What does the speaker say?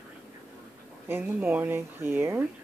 In the morning here.